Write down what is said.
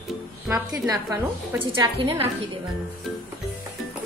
માપથી જ નાખવાનું, પછી ચાખીને નાખી દેવાનું.